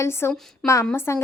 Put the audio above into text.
తెలుసు. మా అమ్మ సంగతి.